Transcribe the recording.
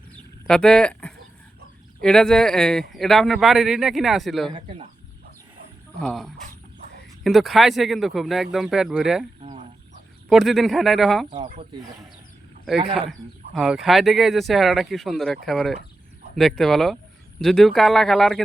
তাতে এটা যে এটা আপনার বাড়িরই না কিনা আসিল? হ্যাঁ, কিন্তু খাইছে কিন্তু খুব না, একদম পেট ভরে। প্রতিদিন খায় না এরকম? হ্যাঁ, খায় দেখে এই যে চেহারাটা কি সুন্দর একেবারে দেখতে ভালো, যদিও কালা কালার।